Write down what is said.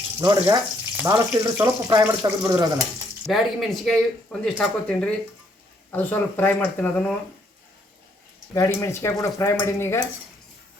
ನೋಡ್ರಿ, ಭಾಳಷ್ಟು ಇಲ್ರಿ, ಸ್ವಲ್ಪ ಫ್ರೈ ಮಾಡಿ ತೆಗೆದು ಬಿಡಿದ್ರಿ ಅದನ್ನು. ಬ್ಯಾಡಿಗೆ ಮೆಣಸಿನ್ಕಾಯಿ ಒಂದಿಷ್ಟು ಹಾಕೋತೀನಿ ರೀ. ಅದು ಸ್ವಲ್ಪ ಫ್ರೈ ಮಾಡ್ತೀನಿ ಅದನ್ನು. ಬ್ಯಾಡಿಗೆ ಮೆಣಸಿನ್ಕಾಯಿ ಕೂಡ ಫ್ರೈ ಮಾಡೀನಿ ಈಗ.